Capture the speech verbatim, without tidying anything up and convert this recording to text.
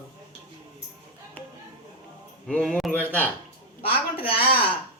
మూడు మూడు పెడతా. బాగుంటుందా?